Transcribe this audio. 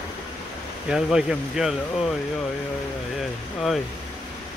Gel bakayım gel. Oy oy oy oy oy. Oy.